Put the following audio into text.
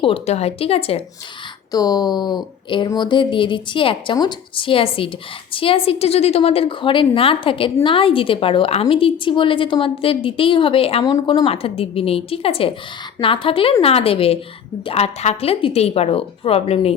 করতে হয়, ঠিক আছে? তো এর মধ্যে দিয়ে দিচ্ছি 1 চামচ chia seed. Chia সিডটা যদি তোমাদের ঘরে না থাকে নাই দিতে পারো, আমি দিচ্ছি বলে যে তোমাদের দিতেই হবে এমন কোনো মাথার দিব্যি নেই, ঠিক আছে? না থাকলে না দেবে, আর থাকলে দিতেই পারো, প্রবলেম নেই।